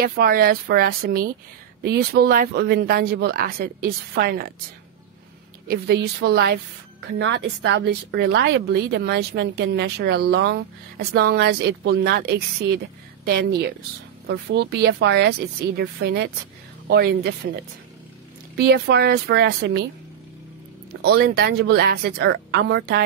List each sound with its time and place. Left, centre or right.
0.0 s speech: right
5.7 s a woman's voice: right
18.7 s a woman's voice: right
21.0 s a woman's voice: right